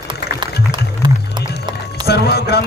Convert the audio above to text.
सर्व ग्राम.